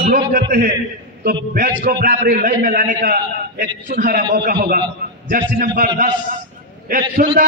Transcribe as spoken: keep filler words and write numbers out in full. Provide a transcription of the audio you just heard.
Block करते हैं तो मैच को बराबरी लय में लाने का एक सुनहरा मौका होगा। जर्सी नंबर दस एक सुंदर।